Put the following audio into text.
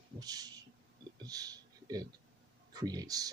Which it creates.